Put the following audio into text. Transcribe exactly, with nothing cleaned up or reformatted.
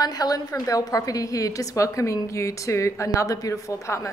Helen from Belle Property here, just welcoming you to another beautiful apartment.